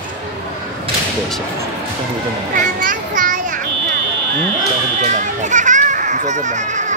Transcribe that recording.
等一下，这样会比较难看。嗯，这样会比较难看。你说这个吗？